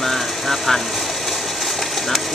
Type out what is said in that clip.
มา 5,000 นับ